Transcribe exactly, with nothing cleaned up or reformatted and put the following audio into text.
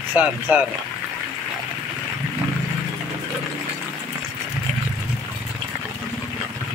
Sar, sar.